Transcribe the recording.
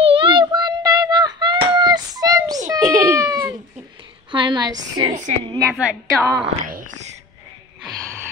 I won over Homer Simpson! Homer Simpson never dies.